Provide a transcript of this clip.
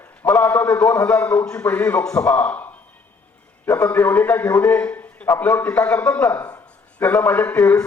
मला आठवते 2009ची पहिली लोकसभा. ते आता देवणे का घेवणे आपल्यावर टीका करतात ना, त्यांना माझ्या टेरेस.